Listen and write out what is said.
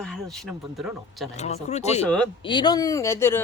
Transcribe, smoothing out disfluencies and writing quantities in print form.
하시는 분들은 없잖아요. 그래서 그렇지. 꽃은 이런 애들은.